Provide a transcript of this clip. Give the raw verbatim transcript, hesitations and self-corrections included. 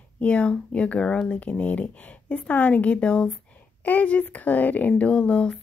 Yeah, your girl looking at it. It's time to get those edges cut and do a little.